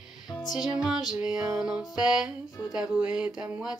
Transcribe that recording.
Si je mange, je vais en enfer, faut avouer ta moitié.